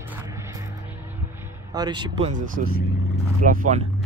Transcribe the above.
Are și pânză sus, plafon.